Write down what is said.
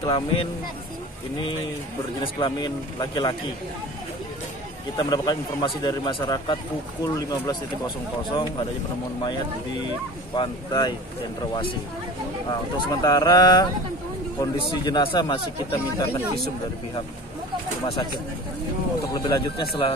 Kelamin ini berjenis kelamin laki-laki. Kita mendapatkan informasi dari masyarakat pukul 15.00 adanya penemuan mayat di Pantai Cendrawasih. Nah, untuk sementara kondisi jenazah masih kita mintakan visum dari pihak rumah sakit. Untuk lebih lanjutnya setelah